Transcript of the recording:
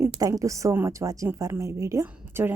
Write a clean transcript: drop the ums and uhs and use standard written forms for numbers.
Thank you so much watching for my video. చూడండి.